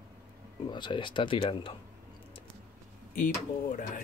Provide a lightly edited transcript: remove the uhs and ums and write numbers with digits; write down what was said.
Se está tirando. Y por